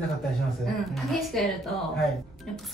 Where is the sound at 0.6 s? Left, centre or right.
Centre.